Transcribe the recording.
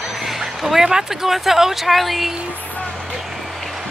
But we're about to go into O'Charley's.